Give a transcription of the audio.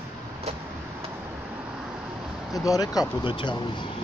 Te doare capul de ce auzi.